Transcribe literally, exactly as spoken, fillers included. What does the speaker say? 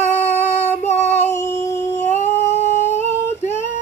Òde.